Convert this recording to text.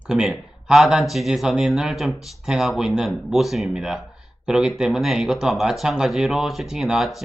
금일 하단 지지선인을 좀 지탱하고 있는 모습입니다. 그렇기 때문에 이것도 마찬가지로 슈팅이 나왔지만.